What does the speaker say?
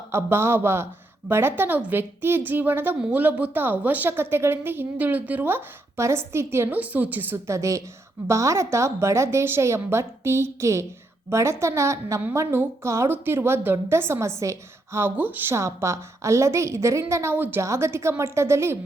ಅಭಾವ. ಬಡತನ ವ್ಯಕ್ತಿಯ ಜೀವನದ ಮೂಲಭೂತ ಅವಶ್ಯಕತೆಗಳಿಂದ ಹಿಂದುಳಿದಿರುವ ಪರಿಸ್ಥಿತಿಯನ್ನು ಸೂಚಿಸುತ್ತದೆ. ಭಾರತ ಬಡ ದೇಶ ಎಂಬ ಟೀಕೆ. ಬಡತನ ನಮ್ಮನ್ನು ಕಾಡುತ್ತಿರುವ ದೊಡ್ಡ ಸಮಸ್ಯೆ ಹಾಗೂ ಶಾಪ. ಅಲ್ಲದೆ ಇದರಿಂದ ನಾವು ಜಾಗತಿಕ ಮಟ್ಟದಲ್ಲಿ.